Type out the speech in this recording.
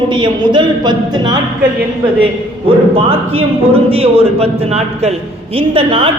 முதல் 10 நாட்கள் என்பது ஒரு பாக்கியம் பொருந்திய ஒரு 10 நாட்கள். இந்த